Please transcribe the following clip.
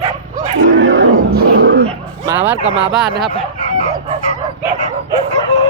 หมาวัดกับหมาบ้านนะครับ